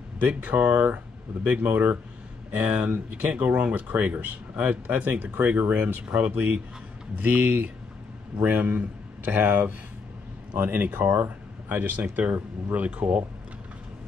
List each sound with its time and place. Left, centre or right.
0.2 s speech: right
10.5 s speech: right